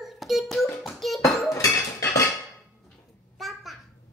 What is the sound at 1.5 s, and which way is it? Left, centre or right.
Dishes, left.